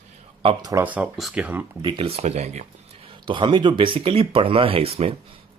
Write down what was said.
अब थोड़ा सा उसके हम डिटेल्स में जाएंगे। तो हमें जो बेसिकली पढ़ना है इसमें,